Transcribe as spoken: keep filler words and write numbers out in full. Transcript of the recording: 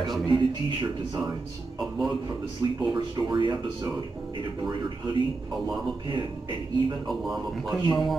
Updated t-shirt designs, a mug from the Sleepover Story episode, an embroidered hoodie, a llama pin, and even a llama plushie. Okay, Mama.